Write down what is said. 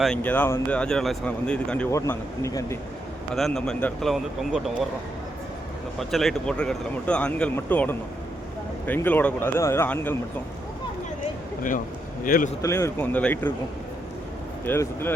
இங்கே தான் வந்து ஹாஜர் அலைஹிஸ்ஸலாம் வந்து இதுக்காண்டி ஓடினாங்க, தண்ணிக்காண்டி. அதான் நம்ம இந்த இடத்துல வந்து தொங்கோட்டம் ஓடுறோம். இந்த பச்சை லைட்டு போட்டிருக்க இடத்துல மட்டும் ஆண்கள் மட்டும் ஓடணும், பெண்கள் ஓடக்கூடாது. அதுதான் ஆண்கள் மட்டும். 7 சுற்றுலையும் இருக்கும் அந்த லைட் இருக்கும், 7 சுற்றுலையும்.